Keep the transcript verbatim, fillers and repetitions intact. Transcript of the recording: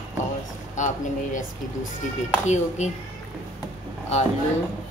और आपने मेरी रेसिपी दूसरी देखी होगी, आलू।